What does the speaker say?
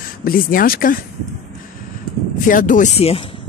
Близняшка Феодосия.